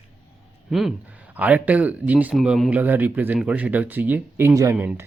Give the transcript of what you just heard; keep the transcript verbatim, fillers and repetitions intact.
হুম আরেকটা জিনিস মূলাধার রিপ্রেজেন্ট করে, সেটা হচ্ছে গিয়ে এনজয়মেন্ট।